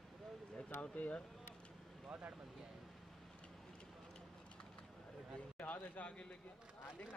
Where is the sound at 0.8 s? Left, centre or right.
Left.